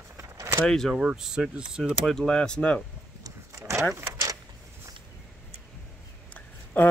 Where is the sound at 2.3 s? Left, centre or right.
Centre.